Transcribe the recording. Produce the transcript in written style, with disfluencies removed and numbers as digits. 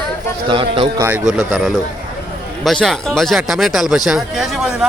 Start now కాయగూరల ధరలు. బషా బషా టమాటాలు Basha. KG.